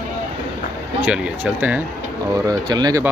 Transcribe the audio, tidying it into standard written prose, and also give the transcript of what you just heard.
चलिए चलते हैं और चलने के बाद।